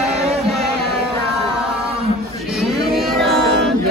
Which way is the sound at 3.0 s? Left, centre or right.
Centre.